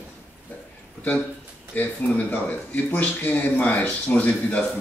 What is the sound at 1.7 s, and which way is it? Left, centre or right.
Speech, left.